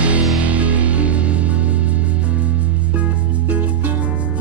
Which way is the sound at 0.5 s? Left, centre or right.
Right.